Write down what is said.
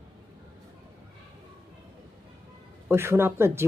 ওই সোনা আপনার।